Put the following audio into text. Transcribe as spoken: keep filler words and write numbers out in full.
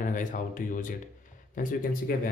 Guys, how to use it. And so you can see guys.